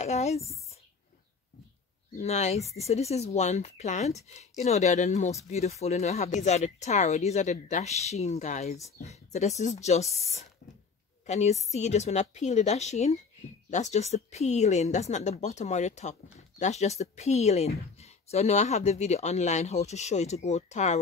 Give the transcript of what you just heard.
Guys, nice. So this is one plant. You know, they're the most beautiful. You know, I have these are the taro, these are the dasheen, guys. So this is just, can you see, just when I peel the dasheen, that's just the peeling. That's not the bottom or the top. That's just the peeling. So now I have the video online how to show you to grow taro.